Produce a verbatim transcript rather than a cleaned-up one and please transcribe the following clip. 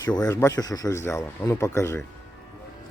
Чого? Я ж бачу, що щось взяла. А ну покажи.